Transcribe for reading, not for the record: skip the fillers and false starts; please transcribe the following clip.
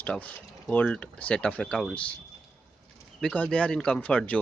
Stuff, old set of accounts, because they are in comfort zone.